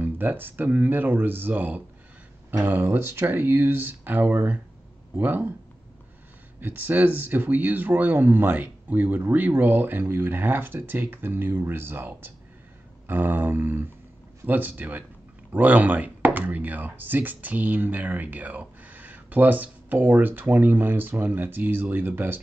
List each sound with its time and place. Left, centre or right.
0.0 s speech: right
2.8 s speech: right
6.6 s speech: right